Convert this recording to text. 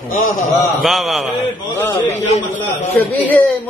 वाह वाह वाह। शबीह।